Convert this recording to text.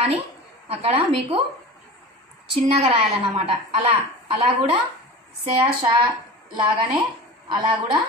కానీ అక్కడ మీకు చిన్నగా రాయాలన్నమాట. అలా కూడా ష ష లాగానే అలా కూడా.